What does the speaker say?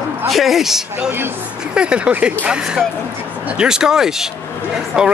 Yes. No, you. I'm Scotland. You're Scottish? Yes. All